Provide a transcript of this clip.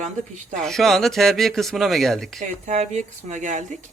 Oranda pişti artık. Şu anda terbiye kısmına mı geldik? Evet, terbiye kısmına geldik.